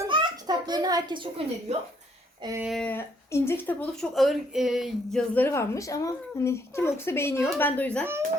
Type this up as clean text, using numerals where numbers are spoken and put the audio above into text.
Kitaplarını herkes çok öneriyor. İnce kitap olup çok ağır yazıları varmış ama hani kim okusa beğeniyor. Ben de o yüzden.